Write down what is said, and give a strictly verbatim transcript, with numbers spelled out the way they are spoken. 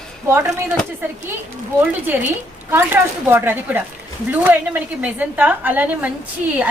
Border మీద వచ్చేసరికి gold zari contrast border, అది కూడా బ్లూ అండ్ మనకి మెజంతా, అలానే మంచి.